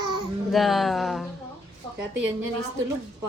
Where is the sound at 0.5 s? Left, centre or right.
Centre.